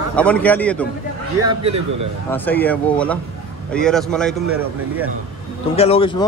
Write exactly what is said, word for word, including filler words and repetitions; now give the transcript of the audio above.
अमन क्या लिए तुम? ये आपके लिए बोला है। हाँ सही है वो वाला। ये रसमलाई तुम ले रहे हो अपने लिए। तुम क्या लोगे शुभम?